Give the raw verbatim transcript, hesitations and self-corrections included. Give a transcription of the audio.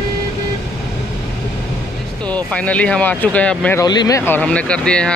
तो फाइनली हम आ चुके हैं अब मेहरौली में और हमने कर दिए हैं।